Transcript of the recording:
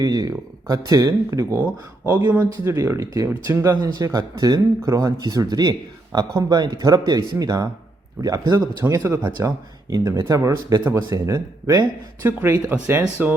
같은 그리고 augmented reality, 우리 증강현실 같은 그러한 기술들이 combined, 결합되어 있습니다. 우리 앞에서도 정에서도 봤죠. In the metaverse, 메타버스에는 왜? To create a sense.